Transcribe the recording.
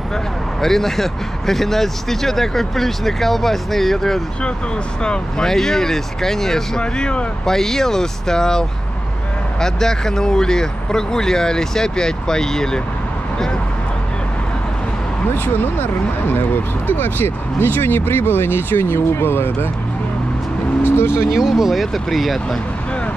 Да. Ренат, ты что такой плющно-колбасный? Что ты устал? Наелись, конечно. Разморило. Поел, устал. Отдохнули, прогулялись, опять поели. Ну что, ну нормально, в общем. Ты вообще ничего не прибыло, ничего не убыло, да? То, что не убыло, это приятно. Да.